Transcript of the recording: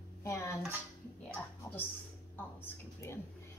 And yeah, I'll scoop it in.